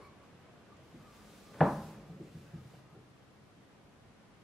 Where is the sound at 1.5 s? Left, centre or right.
Centre.